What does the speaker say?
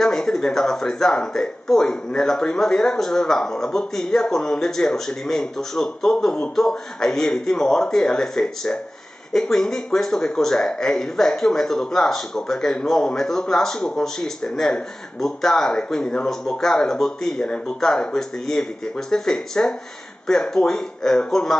Diventava frizzante. Poi nella primavera cosa avevamo? La bottiglia con un leggero sedimento sotto dovuto ai lieviti morti e alle fecce. E quindi questo che cos'è? È il vecchio metodo classico, perché il nuovo metodo classico consiste nel buttare, quindi nello sboccare la bottiglia, nel buttare questi lieviti e queste fecce, per poi colmare.